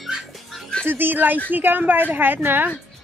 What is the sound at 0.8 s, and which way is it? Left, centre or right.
A woman's voice, right.